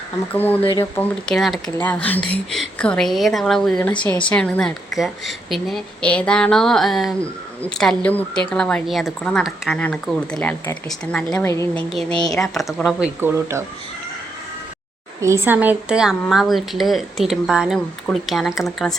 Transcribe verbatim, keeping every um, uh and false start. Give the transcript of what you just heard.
നമുക്ക് മൂന്നുപേരും ഒപ്പം പിടിക്കൽ നടക്കില്ല. അതുകൊണ്ട് കുറേ തവണ വീണ ശേഷമാണ് നടക്കുക. പിന്നെ ഏതാണോ കല്ലും മുട്ടിയൊക്കെ ഉള്ള വഴി, അത് കൂടെ നടക്കാനാണ് കൂടുതൽ ആൾക്കാർക്ക് ഇഷ്ടം. നല്ല വഴി ഉണ്ടെങ്കിൽ നേരെ അപ്പുറത്ത് കൂടെ പോയിക്കോളൂ കേട്ടോ. ഈ സമയത്ത് അമ്മ വീട്ടിൽ തിരുമ്പാനും കുളിക്കാനൊക്കെ നിൽക്കുന്ന.